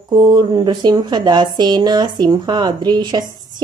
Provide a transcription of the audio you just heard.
नृसिंहदासेन सिंहाद्रीशस्य।